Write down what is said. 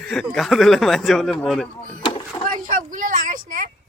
গা ধুলে মানছে বলে মরে। সবগুলো লাগাস না।